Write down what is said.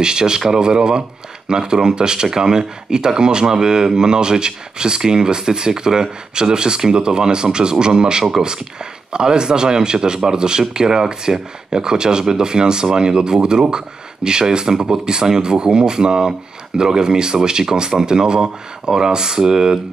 Ścieżka rowerowa, na którą też czekamy i tak można by mnożyć wszystkie inwestycje, które przede wszystkim dotowane są przez Urząd Marszałkowski. Ale zdarzają się też bardzo szybkie reakcje, jak chociażby dofinansowanie do dwóch dróg. Dzisiaj jestem po podpisaniu dwóch umów na drogę w miejscowości Konstantynowo oraz